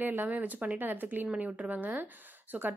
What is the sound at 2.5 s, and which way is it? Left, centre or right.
Speech, right.